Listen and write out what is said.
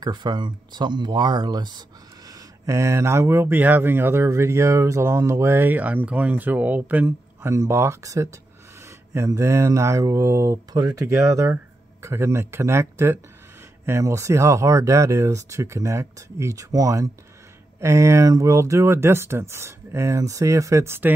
Microphone, something wireless. And I will be having other videos along the way. I'm going to open, unbox it, and then I will put it together, connect it, and we'll see how hard that is to connect each one. And we'll do a distance and see if it stands.